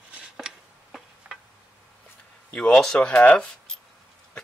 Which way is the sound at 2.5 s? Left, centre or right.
Centre.